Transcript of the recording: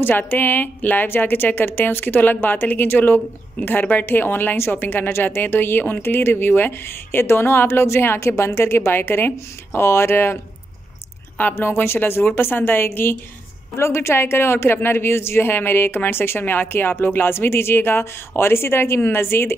जाते हैं लाइव जाके चेक करते हैं उसकी तो अलग बात है, लेकिन जो लोग घर बैठे ऑनलाइन शॉपिंग करना चाहते हैं तो ये उनके लिए रिव्यू है। ये दोनों आप लोग जो है आंखें बंद करके बाय करें और आप लोगों को इंशाल्लाह ज़रूर पसंद आएगी। आप लोग भी ट्राई करें और फिर अपना रिव्यूज़ जो है मेरे कमेंट सेक्शन में आके आप लोग लाजमी दीजिएगा। और इसी तरह की मज़ीद।